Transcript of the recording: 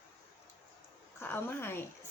เขาเอามาให้